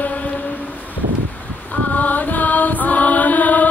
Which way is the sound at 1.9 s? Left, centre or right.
Left.